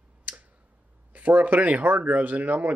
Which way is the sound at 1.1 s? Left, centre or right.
Right.